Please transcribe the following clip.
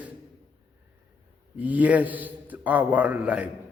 Yes to our life.